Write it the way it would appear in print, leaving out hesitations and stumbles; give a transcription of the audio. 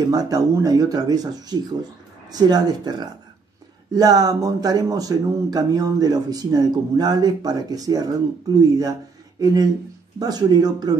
Mata una y otra vez a sus hijos, será desterrada. La montaremos en un camión de la oficina de comunales para que sea recluida en el basurero.